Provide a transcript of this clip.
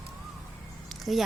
คืออย